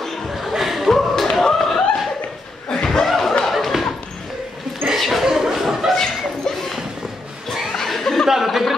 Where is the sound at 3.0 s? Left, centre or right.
Centre.